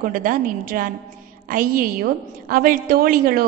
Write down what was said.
கொண்டுதான் நின்றான். ஐயையோ, அவள் தோழிகளோ.